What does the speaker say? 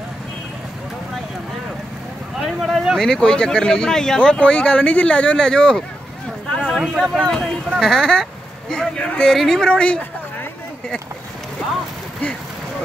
نہیں نہیں، کوئی چکر نہیں جی، اوہ کوئی گل نہیں جی، لے جاؤ، لے جاؤ۔ تیری نہیں بناؤنی۔